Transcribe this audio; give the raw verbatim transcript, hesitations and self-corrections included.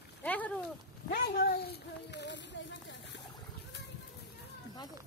এই হরু। এই।